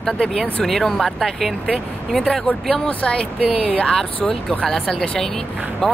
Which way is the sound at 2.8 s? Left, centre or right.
Left.